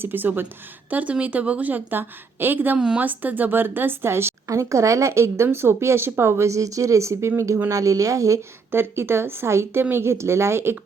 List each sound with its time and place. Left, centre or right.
0.0 s a woman's voice: right
0.9 s a woman's voice: right
2.7 s speech: centre
3.0 s speech: right
8.7 s a woman's voice: right